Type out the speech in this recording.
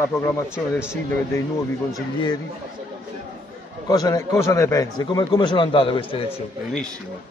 La proclamazione del sindaco e dei nuovi consiglieri, cosa ne pensi? Come sono andate queste elezioni? Benissimo.